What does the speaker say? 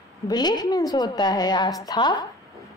Belief means होता है आस्था।